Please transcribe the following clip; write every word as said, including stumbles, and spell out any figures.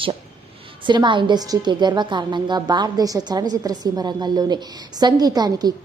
Cinema ఇండస్ట్రీకి గర్వకారణంగా భారతదేశ చలనచిత్ర సీమ రంగంలోనే సంగీతానికి.